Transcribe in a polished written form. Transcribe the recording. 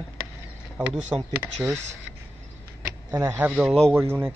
I'll do some pictures, and I have the lower unit.